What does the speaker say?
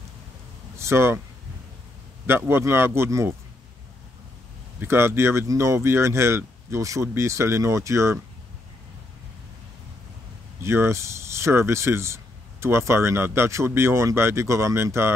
So that wasn't a good move, because there is nowhere in hell you should be selling out your services to a foreigner. That should be owned by the government.